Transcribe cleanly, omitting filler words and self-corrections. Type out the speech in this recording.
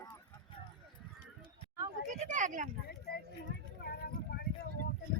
আমাকে কিছু দেখলাম না।